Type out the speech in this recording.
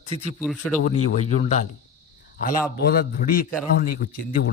స్థితి పురుషుడవు నీవయ్యుండాలి. అలా బోధ దృఢీకరణం నీకు చెంది.